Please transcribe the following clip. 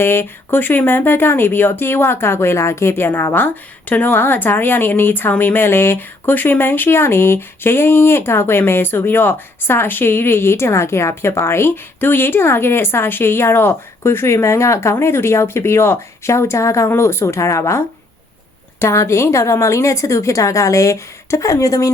ကိုရွှေမန်းဘက်ကနေပြီးတော့အပြေးအဝကာကွယ်လာခဲ့ပြန်တာပါ။ထွန်းထွန်းကဂျားရီကနေအနေချောင်ပေမဲ့လည်းကိုရွှေမန်းရှိကနေရဲရဲရင့်ရင့်ကာကွယ်မယ်ဆိုပြီးတော့စာအရှိကြီးတွေရေးတင်လာခဲ့တာဖြစ်ပါတယ်။သူရေးတင်လာခဲ့တဲ့စာအရှိကြီးကတော့ကိုရွှေမန်းကခေါင်းတဲ့သူတယောက်ဖြစ်ပြီးတော့ယောက်ျားကောင်းလို့ဆိုထားတာပါ။ဒါအပြင်ဒေါက်တာမာလီနဲ့ချစ်သူဖြစ်တာကလည်းတစ်ဖက်မျိုးသမီး